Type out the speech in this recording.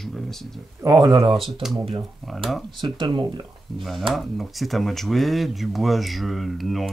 Oh là là, c'est tellement bien. Voilà. C'est tellement bien. Voilà, donc c'est à moi de jouer. Du bois, je... Non,